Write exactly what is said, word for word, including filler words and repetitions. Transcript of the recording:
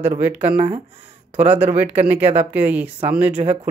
देर wait करना है। थोड़ा देर वेट करने के बाद आपके सामने जो है।